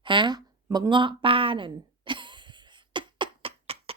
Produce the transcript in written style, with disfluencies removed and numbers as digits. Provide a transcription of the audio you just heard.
ฮะบักเงาะป่านั่น